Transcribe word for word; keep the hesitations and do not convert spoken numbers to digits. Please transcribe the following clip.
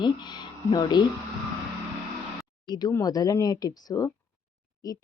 ನೋಡಿ, ಇದು ಮೊದಲನೆಯ ಟಿಪ್ಸು. ಈ.